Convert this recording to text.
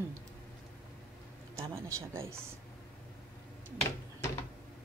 Tama na siya, guys.